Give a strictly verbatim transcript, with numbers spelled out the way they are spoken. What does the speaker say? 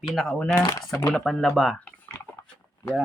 Pinakauna, sabon na panlaba. Yan.